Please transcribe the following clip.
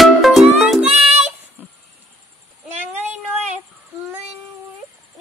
ഞങ്ങൾ ഇന്ന്.